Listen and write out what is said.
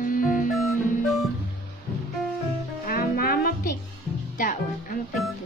I'm gonna pick that one. I'm gonna pick.